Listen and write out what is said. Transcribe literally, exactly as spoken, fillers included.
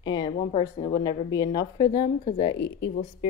And one person will never be enough for them 'cause that e- evil spirit.